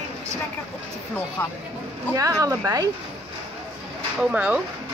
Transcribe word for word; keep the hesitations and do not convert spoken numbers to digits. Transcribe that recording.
Is lekker op te vloggen. Ja, allebei. Oma ook.